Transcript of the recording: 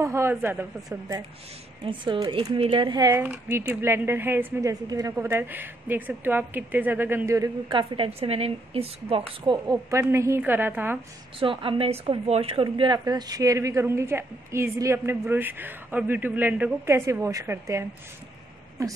बहुत ज़्यादा पसंद है। सो एक मिरर है, ब्यूटी ब्लेंडर है इसमें, जैसे कि मैंने आपको बताया, देख सकते हो आप कितने ज़्यादा गंदे हो रहे हैं क्योंकि काफ़ी टाइम से मैंने इस बॉक्स को ओपन नहीं करा था। सो अब मैं इसको वॉश करूँगी और आपके साथ शेयर भी करूँगी कि ईज़िली अपने ब्रश और ब्यूटी ब्लेंडर को कैसे वॉश करते हैं।